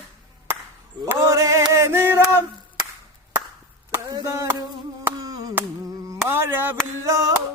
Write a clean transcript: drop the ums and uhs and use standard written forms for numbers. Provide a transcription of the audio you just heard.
ഒരേ നിറം തരും മഴവില്ലോ.